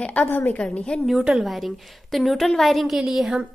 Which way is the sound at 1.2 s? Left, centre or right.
Centre.